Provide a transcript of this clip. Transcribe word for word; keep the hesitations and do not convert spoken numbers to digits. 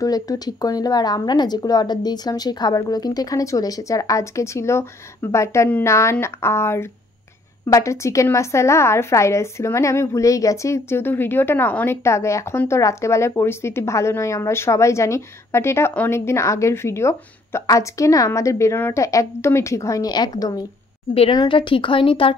একটু ঠিক করে নিলাম। আর আমরা না যেগুলো অর্ডার দিয়েছিলাম সেই খাবারগুলো কিন্তু এখানে চলে এসেছে। আর আজকে ছিল বাটার নান আর বাটার চিকেন মশলা আর ফ্রাইড রাইস ছিল। মানে আমি ভুলেই গেছি, যেহেতু ভিডিওটা না অনেকটা আগে, এখন তো রাত্রেবেলার পরিস্থিতি ভালো নয় আমরা সবাই জানি, বাট এটা অনেক দিন আগের ভিডিও। তো আজকে না আমাদের বেরোনোটা একদমই ঠিক হয়নি, একদমই বেরোনোটা ঠিক হয়নি। তার।